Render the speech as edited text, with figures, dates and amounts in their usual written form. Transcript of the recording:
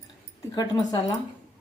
तिखट मसाला.